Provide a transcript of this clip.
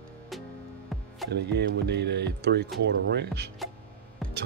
And again, we need a 3/4 wrench.